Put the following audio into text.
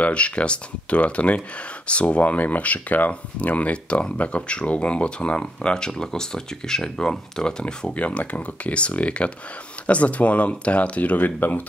El is kezd tölteni, szóval még meg se kell nyomni itt a bekapcsoló gombot, hanem rácsatlakoztatjuk, és egyből tölteni fogja nekünk a készüléket. Ez lett volna tehát egy rövid bemutató.